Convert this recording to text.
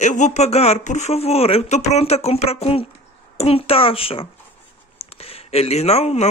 Eu vou pagar, por favor, eu estou pronta a comprar com taxa. Ele diz: não, não.